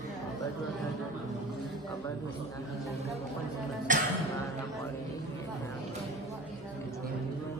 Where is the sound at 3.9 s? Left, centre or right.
Right.